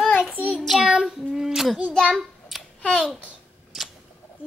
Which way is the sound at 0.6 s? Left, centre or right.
Centre.